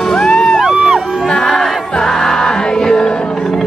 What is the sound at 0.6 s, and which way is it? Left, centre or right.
Music, centre.